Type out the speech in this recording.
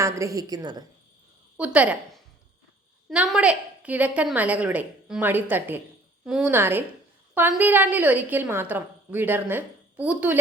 ആഗ്രഹിക്കുന്നത്? ഉത്തരം: നമ്മുടെ കിഴക്കൻ മലകളുടെ മടിത്തട്ടിൽ മൂന്നാറിൽ പന്തിരാണ്ടിലൊരിക്കൽ മാത്രം വിടർന്ന് പൂത്തുല.